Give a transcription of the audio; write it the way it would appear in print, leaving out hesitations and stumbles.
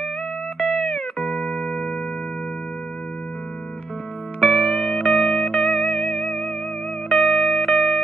(no speech)